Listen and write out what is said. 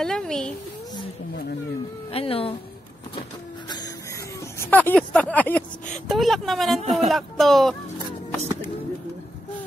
Alam eh. Hindi ko maano yun. Ano? Ayos ng ayos. Tulak naman ang tulak to.